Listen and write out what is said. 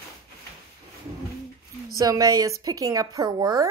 So May is picking up her work.